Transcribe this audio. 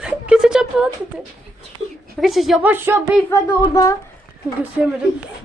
Keseceğim falan dedi. Arkadaşlar yavaş şu an beyefendi orada. Gösteremedim.